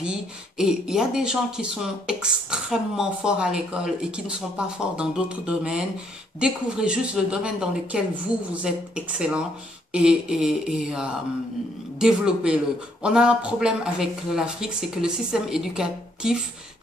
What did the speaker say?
Vie. Et il y a des gens qui sont extrêmement forts à l'école et qui ne sont pas forts dans d'autres domaines. Découvrez juste le domaine dans lequel vous, vous êtes excellent et développez-le. On a un problème avec l'Afrique, c'est que le système éducatif